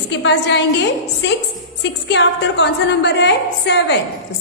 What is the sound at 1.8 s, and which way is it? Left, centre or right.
A woman's voice, left.